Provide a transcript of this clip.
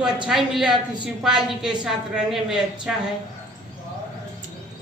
अच्छा ही मिलेगा कि शिवपाल जी के साथ रहने में अच्छा है।